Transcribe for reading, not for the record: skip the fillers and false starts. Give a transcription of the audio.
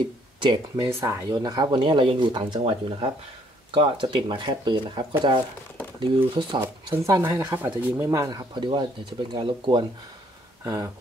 17 เมษายนนะครับ วันนี้เรายังอยู่ต่างจังหวัดอยู่นะครับ ก็จะติดมาแค่ปืนนะครับ ก็จะ รีวิวทดสอบสั้นๆให้นะครับ อาจจะยิงไม่มากนะครับพอดีว่าเดี๋ยวจะเป็นการรบกวน